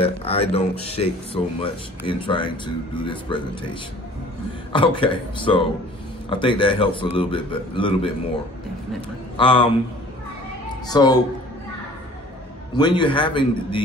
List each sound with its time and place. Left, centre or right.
0.0 s speech: centre
4.7 s speech: centre
9.4 s speech: centre
10.9 s speech: centre
12.7 s speech: centre